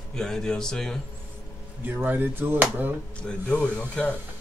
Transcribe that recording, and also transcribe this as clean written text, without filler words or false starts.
You got anything else to say, man? Get right into it, bro. Let's do it, no cap.